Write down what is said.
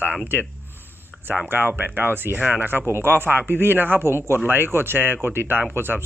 37398945 นะครับผมก็ฝากพี่ๆนะครับผมกดไลค์กดแชร์กดติดตามกด